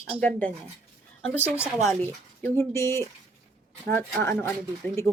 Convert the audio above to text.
Ang ganda niya. Ang gusto ko sa kawali, yung hindi na, ano-ano dito, hindi.